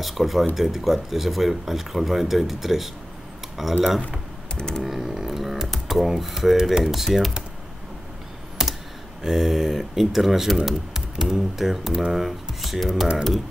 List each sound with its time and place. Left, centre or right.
0.0 s speech: centre
4.6 s typing: centre
4.8 s computer keyboard: centre
5.9 s speech: centre
6.8 s speech: centre
8.6 s computer keyboard: centre
9.2 s speech: centre